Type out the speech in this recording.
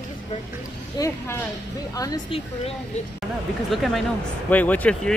It has. They honestly, for real, because look at my nose. Wait, what's your theory?